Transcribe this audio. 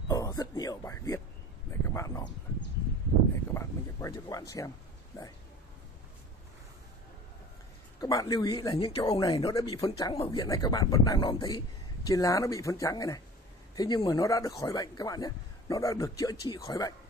Ở rất nhiều bài viết để các bạn nom. Để các bạn, mình sẽ quay cho các bạn xem. Đây. Các bạn lưu ý là những cháu ông này nó đã bị phấn trắng mà hiện nay các bạn vẫn đang nom thấy trên lá nó bị phấn trắng này này. Thế nhưng mà nó đã được khỏi bệnh các bạn nhé. Nó đã được chữa trị khỏi bệnh.